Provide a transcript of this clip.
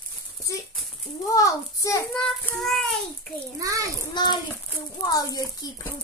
Це вау, це Наклейки. Наліпки. Вау, які круті.